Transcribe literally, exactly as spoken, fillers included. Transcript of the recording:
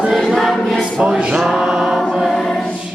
Na mnie spojrzałeś.